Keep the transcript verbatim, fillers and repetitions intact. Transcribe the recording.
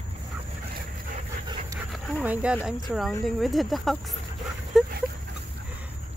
Oh my god, I'm surrounding with the dogs.